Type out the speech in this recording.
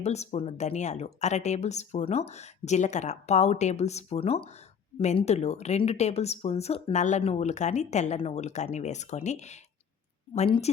Table spoon ధనియాలు, అర table spoon జీలకర్ర, పావు టేబుల్ స్పూను మెంతులు, 2 టేబుల్ స్పూన్స్ నల్ల నువ్వులు కానీ తెల్ల నువ్వులు కానీ వేసుకొని మంచి.